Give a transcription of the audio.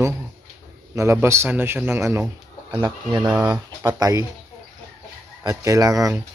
Nalabasan na siya ng ano, anak niya na patay at kailangan.